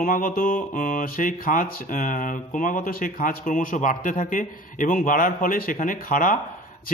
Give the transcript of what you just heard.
ক্রমাগত সেই খাঁজ ক্রমশ বাড়তে থাকে এবং বাড়ার ফলে সেখানে খাড়া।